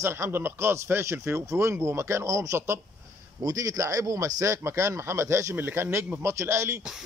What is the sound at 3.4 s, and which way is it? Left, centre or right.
A man's voice, right.